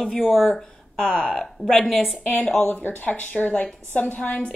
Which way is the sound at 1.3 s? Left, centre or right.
Centre.